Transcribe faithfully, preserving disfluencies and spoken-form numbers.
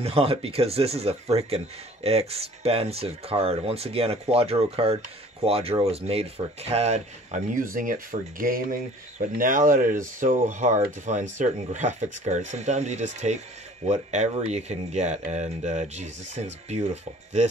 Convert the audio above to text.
not, because this is a freaking expensive card. Once again, a Quadro card. Quadro is made for C A D. I'm using it for gaming, but now that it is so hard to find certain graphics cards, sometimes you just take whatever you can get, and uh, geez, this thing's beautiful. This